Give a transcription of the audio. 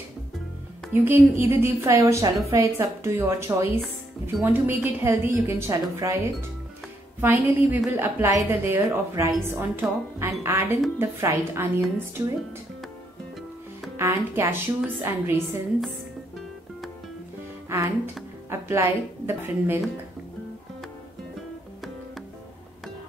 You can either deep fry or shallow fry, it's up to your choice. If you want to make it healthy, you can shallow fry it. Finally, we will apply the layer of rice on top and add in the fried onions to it and cashews and raisins, and apply the saffron milk.